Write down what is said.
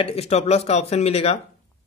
Stop loss का option मिलेगा।